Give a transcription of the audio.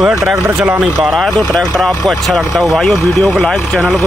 है ट्रैक्टर चला नहीं पा रहा है। तो ट्रैक्टर आपको अच्छा लगता हो भाई, वीडियो को लाइक, चैनल को।